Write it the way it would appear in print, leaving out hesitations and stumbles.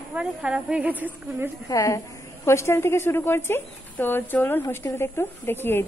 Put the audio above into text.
একবারে খারাপ হয়ে গেছে স্কুলের। হ্যাঁ, হোস্টেল থেকে শুরু করছি, তো চলুন হোস্টেলটা একটু দেখিয়ে দিই।